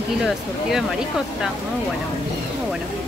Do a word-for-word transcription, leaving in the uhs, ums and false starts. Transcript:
Kilo de surtido de mariscos está muy bueno, muy bueno.